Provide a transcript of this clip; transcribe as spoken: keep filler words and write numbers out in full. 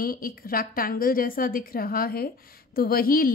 एक रेक्टेंगल जैसा दिख रहा है, तो वही।